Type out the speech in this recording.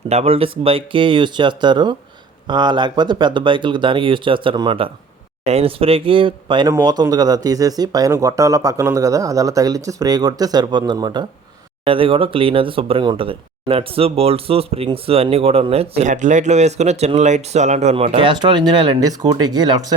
Double disc బైక్కి use చేస్తారు, లేకపోతే పెద్ద బైకులకి దానికి యూజ్ చేస్తారు అనమాట. చైన్ స్ప్రేకి పైన మూత ఉంది కదా, తీసేసి పైన గొట్టంలా పక్కన ఉంది కదా, అది అలా తగిలించి స్ప్రే కొడితే సరిపోతుంది అనమాట. అది కూడా క్లీన్ అది శుభ్రంగా ఉంటుంది. Nuts, bolts, springs అన్ని కూడా ఉన్నాయి. హెడ్ లైట్లు వేసుకునే చిన్న లైట్స్ అలాంటివి అనమాట. Castrol engine oil అండి స్కూటీకి. లెఫ్ట్.